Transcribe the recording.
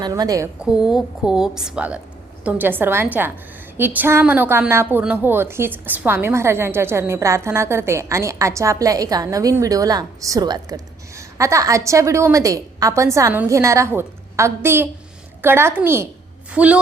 चॅनलमध्ये खूप खूप स्वागत. तुमच्या सर्वांच्या इच्छा मनोकामना पूर्ण होत हीच स्वामी महाराजांच्या चरणी प्रार्थना करते आणि आजच्या आपल्या एका नवीन व्हिडिओला सुरुवात करते. आता आजच्या व्हिडिओमध्ये आपण जाणून घेणार आहोत अगदी कडाकणी फुलो.